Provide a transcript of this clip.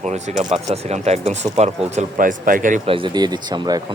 হচ্ছে বাচ্চা সিরামটা একদম super wholesale price, পাইকারি প্রাইসে দিয়ে দিচ্ছি আমরা এখন।